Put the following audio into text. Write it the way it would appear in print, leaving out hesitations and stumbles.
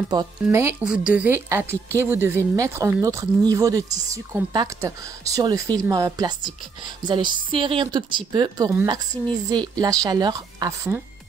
Importe. Mais vous devez appliquer, vous devez mettre un autre niveau de tissu compact sur le film plastique. Vous allez serrer un tout petit peu pour maximiser la chaleur à fond.